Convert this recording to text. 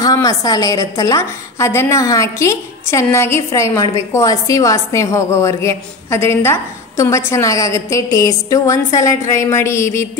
ಮಸಾಲೆ ಇರುತ್ತಲ್ಲ, ಅದನ್ನು ಹಾಕಿ ಚೆನ್ನಾಗಿ ಫ್ರೈ ಮಾಡಬೇಕು ಹಸಿ ವಾಸನೆ ಹೋಗೋವರೆಗೆ. ಅದರಿಂದ ತುಂಬ ಚೆನ್ನಾಗಾಗುತ್ತೆ ಟೇಸ್ಟು. ಒಂದು ಸಲ ಟ್ರೈ ಮಾಡಿ ಈ ರೀತಿ.